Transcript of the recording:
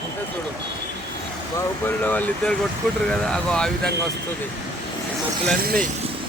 అంటే చూడు, బాహుబలిలో వాళ్ళు ఇద్దరు కొట్టుకుంటారు కదా, అగో ఆ విధంగా వస్తుంది ఈ మబ్బులన్నీ.